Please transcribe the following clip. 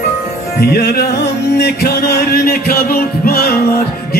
Yaram ne kanar ne kabuk bağlar.